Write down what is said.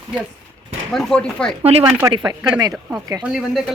Yes, 145. Only 145, ಕಡಿಮೆ ಇದು. Okay. Only ಒಂದೇ.